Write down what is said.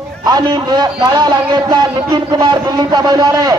आणि निळ्या लांगेतला नितीन कुमार दिल्लीचा पैलवान आहे.